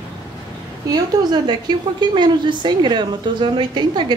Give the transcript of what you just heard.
E eu tô usando aqui um pouquinho menos de 100 gramas, tô usando 80